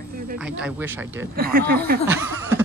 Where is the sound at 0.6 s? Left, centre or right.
Centre.